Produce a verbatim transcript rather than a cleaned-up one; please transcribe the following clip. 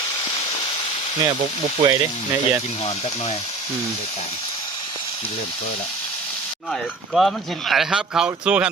เนื้อบ่บ่เปื่อยเด้เนื้อเอียน กินหอมจักหน่อย อืม ด้วยกันกินเริ่มเฟ้อแล้วหน่อยก็มันสิ เอาละครับเขาสู้กัน